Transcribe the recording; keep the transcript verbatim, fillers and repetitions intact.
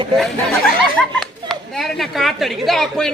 வேற என்ன காத்தடிக்குது அப்போ?